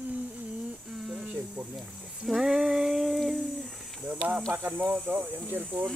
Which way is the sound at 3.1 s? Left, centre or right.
Centre.